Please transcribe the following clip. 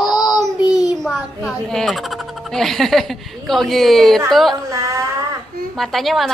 Zombie mata. Kok gitu? Matanya mana?